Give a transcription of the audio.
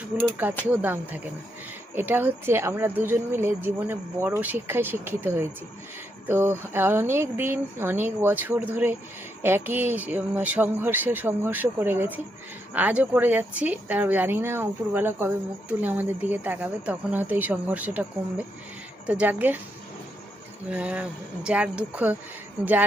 গুলোর কাছেও দাম থাকে না। এটা হচ্ছে আমরা দুজন মিলে জীবনে বড় শিক্ষায় শিক্ষিত হয়েছি। তো অনেক দিন অনেক বছর ধরে একই সংঘর্ষ করে গেছি, আজও করে যাচ্ছি। তার জানি না উপরওয়ালা কবে মুখ তুলে আমাদের দিকে তাকাবে, তখন হয়তো এই সংঘর্ষটা কমবে। তো যাকগে, যার দুঃখ যার।